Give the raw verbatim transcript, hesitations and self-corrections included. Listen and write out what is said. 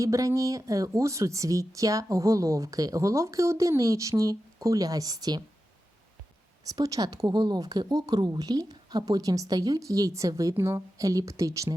Зібрані у суцвіття головки. Головки одиничні, кулясті. Спочатку головки округлі, а потім стають яйцевидно-еліптичними.